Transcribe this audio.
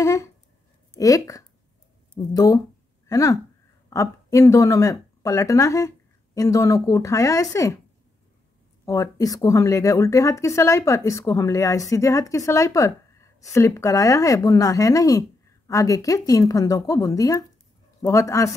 हैं, 1 2, है ना। अब इन दोनों में पलटना है, इन दोनों को उठाया ऐसे और इसको हम ले गए उल्टे हाथ की सिलाई पर, इसको हम ले आए सीधे हाथ की सिलाई पर, स्लिप कराया है, बुनना है नहीं, आगे के 3 फंदों को बुन दिया। बहुत आसान।